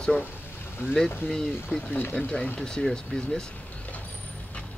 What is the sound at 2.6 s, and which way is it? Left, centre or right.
Speech, centre.